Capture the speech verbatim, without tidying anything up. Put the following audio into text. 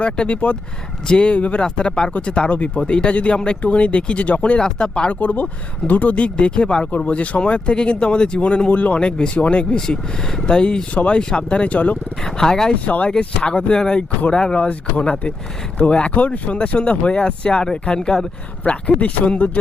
একটা বিপদ, যে ওইভাবে রাস্তাটা পার করছে তারও বিপদ। এটা যদি আমরা একটুখানি দেখি যে যখনই রাস্তা পার করব দুটো দিক দেখে পার করব, যে সময়ের থেকে কিন্তু আমাদের জীবনের মূল্য অনেক বেশি, অনেক বেশি। তাই সবাই সাবধানে চলো। হাই গাইস, সবাইকে স্বাগত জানাই ঘোড়ার রস ঘোনাতে। তো এখন সন্ধ্যা সন্ধ্যা হয়ে আসছে, আর এখানকার প্রাকৃতিক সৌন্দর্য।